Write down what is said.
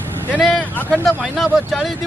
त्याने अखंड महिनाभर 40 दिवस.